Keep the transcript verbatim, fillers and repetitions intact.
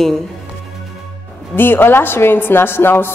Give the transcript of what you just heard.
The Olashore International.